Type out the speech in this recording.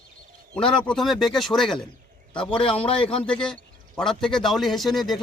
ওনারা প্রথমে বেঁকে সরে গেলেন, তারপরে আমরা এখান থেকে পাড়ার থেকে দাউলি হেসে নিয়ে দেখলাম।